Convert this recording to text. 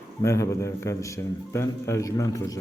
Merhaba değerli kardeşlerim. Ben Ercüment Hoca.